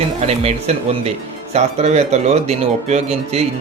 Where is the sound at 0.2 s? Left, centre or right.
Right.